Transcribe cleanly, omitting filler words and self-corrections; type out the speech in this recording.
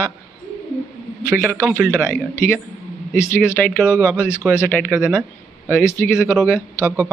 Filter कम filter आएगा, ठीक है। इस तरीके से टाइट करोगे, वापस इसको ऐसे टाइट कर देना, और इस तरीके से करोगे तो आपका।